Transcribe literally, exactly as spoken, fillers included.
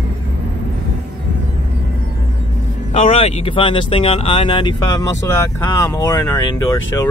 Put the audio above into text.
All right, you can find this thing on I ninety-five muscle dot com or in our indoor showroom.